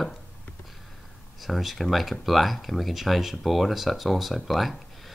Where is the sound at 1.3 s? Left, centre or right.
Centre.